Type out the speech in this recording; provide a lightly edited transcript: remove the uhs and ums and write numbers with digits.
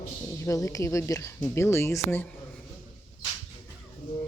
І великий вибір білизни.